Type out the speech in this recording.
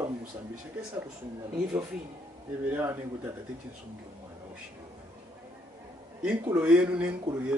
Musambilisha kesa kusunga. Nifyo fine. Ebele nebo tata teti nsunge umwana ushili wandi. Inkulo yenu ne nkulo yesu.